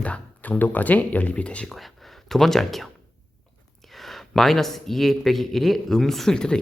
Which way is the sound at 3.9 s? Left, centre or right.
Centre.